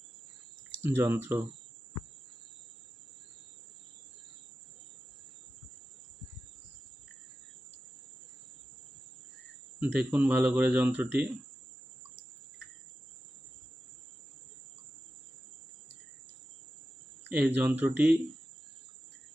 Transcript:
যন্ত্র। দেখুন ভালো করে যন্ত্রটি। এই যন্ত্রটি।